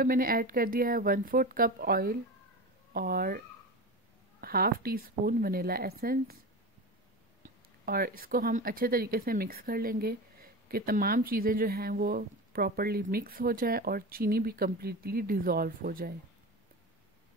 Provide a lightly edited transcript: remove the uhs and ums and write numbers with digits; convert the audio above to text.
मैंने ऐड कर दिया है 1/4 कप ऑयल और half teaspoon vanilla essence और इसको हम अच्छे तरीके से मिक्स कर लेंगे कि तमाम चीज़ें जो हैं वो प्रॉपरली मिक्स हो जाए और चीनी भी कम्प्लीटली डिज़ोल्व हो जाए।